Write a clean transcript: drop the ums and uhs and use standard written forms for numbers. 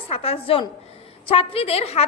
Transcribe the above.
27 জন। ছাত্রীদের হাত।